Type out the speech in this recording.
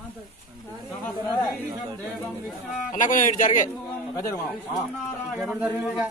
అన్న కొంచెం ఇటు జరిగే.